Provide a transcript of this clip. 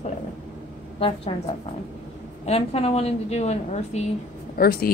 Whatever. Left turns out fine. And I'm kind of wanting to do an earthy,